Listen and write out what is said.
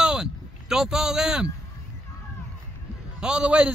Going. Don't follow them. All the way to